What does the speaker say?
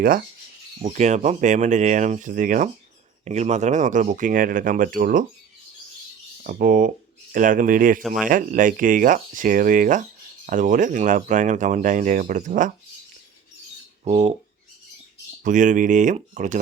Book ചെയ്യുന്നപ്പം payment ചെയ്യാനും ശ്രദ്ധിക്കണം. എങ്കിൽ മാത്രമേ നമുക്കത് ബുക്കിംഗ് ആയിട്ട് എടുക്കാൻ പറ്റുള്ളൂ. അപ്പോൾ എല്ലാവർക്കും വീഡിയോ ഇഷ്ടമായാൽ ലൈക്ക് ചെയ്യുക, ഷെയർ ചെയ്യുക, അതുപോലെ നിങ്ങളുടെ അഭിപ്രായങ്ങൾ കമൻറ്റായും രേഖപ്പെടുത്തുക. അപ്പോൾ പുതിയൊരു വീഡിയോയും കുറച്ച്.